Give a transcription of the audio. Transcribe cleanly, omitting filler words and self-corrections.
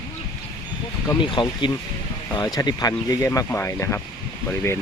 ก็มีของกิน ชาติพันธุ์เยอะแยะมากมายนะครับ บริเวณ